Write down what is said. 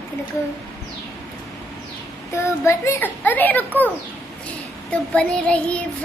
तो बने, अरे रुको, तो बने रहिए।